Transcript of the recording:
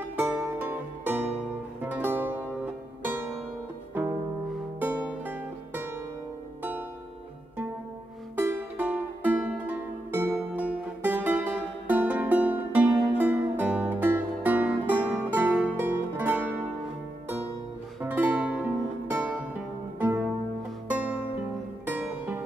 (no speech)